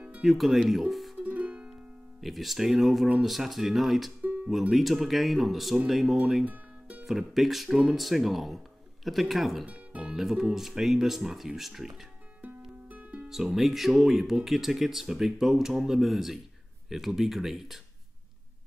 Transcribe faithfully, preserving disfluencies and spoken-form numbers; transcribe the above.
Ukulele off. If you're staying over on the Saturday night, we'll meet up again on the Sunday morning for a big strum and sing-along at the Cavern on Liverpool's famous Mathew Street. So make sure you book your tickets for Big Boat on the Mersey. It'll be great.